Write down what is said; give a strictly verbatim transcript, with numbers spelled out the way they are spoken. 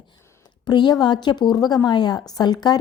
പ്രിയവാക്യപൂർവകമായ സൽക്കാര.